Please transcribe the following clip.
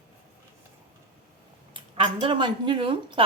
అందరూ మంచినీళ్ళు.